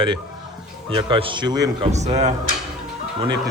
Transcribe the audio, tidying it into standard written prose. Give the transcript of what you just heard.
Якась щілинка, все. Вони.